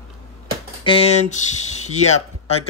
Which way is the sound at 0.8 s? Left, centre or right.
Centre.